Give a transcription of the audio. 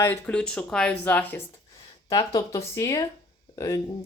Ключ, шукають захист. Так, тобто всі.